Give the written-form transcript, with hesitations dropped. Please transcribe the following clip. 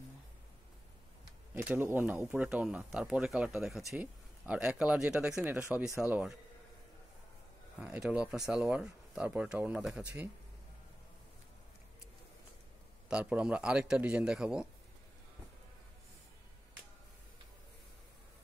এটা হলো ওড়না, উপরেরটা ওড়না। তারপরে কালারটা দেখাচ্ছি। আর এক কালার যেটা দেখছেন এটা সবই সালোয়ার। হ্যাঁ, এটা হলো আপনার সালোয়ার। তারপর এটা ওড়না দেখাচ্ছি। তারপর আমরা আরেকটা ডিজাইন দেখাবো।